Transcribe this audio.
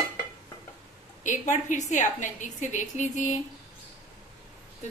एक बार फिर से आप नज़दीक से देख लीजिए। तो